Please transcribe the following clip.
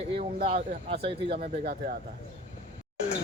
એ ઉમદા આશયથી જ અમે ભેગા થયા હતા.